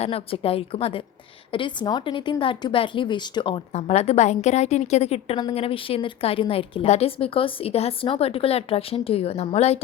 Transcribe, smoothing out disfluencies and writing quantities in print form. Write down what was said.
Object ആയിരിക്കും അത്. It is not anything that you badly wish to own. നമ്മളത് ഭയങ്കരമായിട്ട് എനിക്കത് കിട്ടണം എന്നിങ്ങനെ വിഷ് ചെയ്യുന്നൊരു കാര്യമൊന്നും ആയിരിക്കില്ല. That is because it has no particular attraction to you. നമ്മളായിട്ട്.